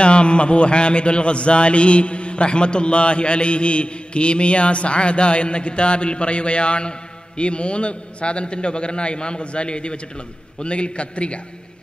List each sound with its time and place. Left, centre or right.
0.0 s a man's voice: left